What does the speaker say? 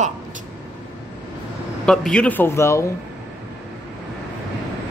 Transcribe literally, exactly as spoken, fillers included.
But beautiful, though.